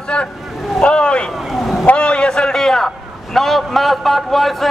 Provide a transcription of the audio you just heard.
Hoy es el día. No más Budweiser.